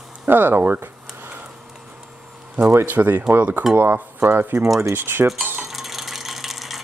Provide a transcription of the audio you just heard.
Oh, that'll work. I'll wait for the oil to cool off, fry a few more of these chips.